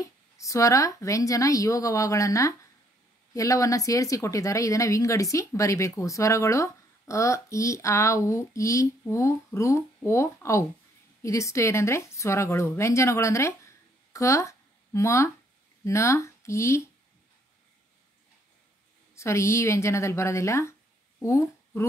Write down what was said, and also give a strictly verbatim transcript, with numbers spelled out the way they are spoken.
ಸ್ವರ, ವ್ಯಂಜನ, ಯೋಗವಾಹಗಳನ್ನು ಎಲ್ಲವನ್ನ ಸೇರಿಸಿ ಕೊಟ್ಟಿದ್ದಾರೆ. ಇದನ್ನು ವಿಂಗಡಿಸಿ ಬರಿಬೇಕು. ಸ್ವರಗಳು ಅ, ಇ, ಆ, ಉ, ಈ, ಉ, ರು, ಓ, ಔ. ಇದಿಷ್ಟು ಏನಂದರೆ ಸ್ವರಗಳು. ವ್ಯಂಜನಗಳು ಅಂದರೆ ಕ, ಮ, ನ, ಇ, ಸಾರಿ ಈ ವ್ಯಂಜನದಲ್ಲಿ ಬರೋದಿಲ್ಲ, ಉ, ರು.